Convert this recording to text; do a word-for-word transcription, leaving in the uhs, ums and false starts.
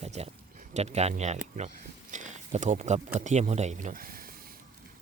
ก็จะจัดการยากอีกเนาะ กระทบกับกระเทียมเฮาได้พี่น้อง